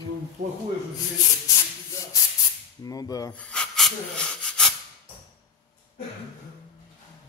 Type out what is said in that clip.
Плохое же зрение. Ну да.